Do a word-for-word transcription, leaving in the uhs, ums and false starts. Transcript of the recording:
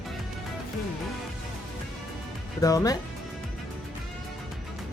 그 다음에.